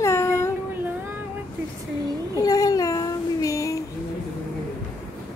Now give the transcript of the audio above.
Hello. Hello lah, what to say? Hello, hello, baby.